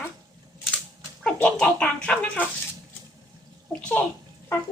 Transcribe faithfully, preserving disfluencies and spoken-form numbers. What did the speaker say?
ค่อยเปลี่ยนใจกลางคันนะคะ โอเค ฝาก